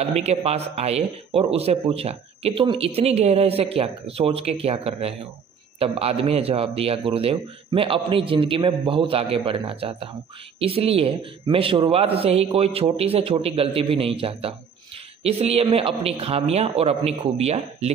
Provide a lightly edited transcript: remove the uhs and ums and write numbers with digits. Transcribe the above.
आदमी के पास आए और उसे पूछा कि तुम इतनी गहराई से क्या सोच के क्या कर रहे हो? तब आदमी ने जवाब दिया, गुरुदेव मैं अपनी ज़िंदगी में बहुत आगे बढ़ना चाहता हूँ, इसलिए मैं शुरुआत से ही कोई छोटी से छोटी गलती भी नहीं चाहता हूँ, इसलिए मैं अपनी खामियां और अपनी खूबियां लिख।